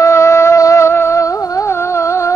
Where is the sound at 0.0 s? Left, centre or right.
Left.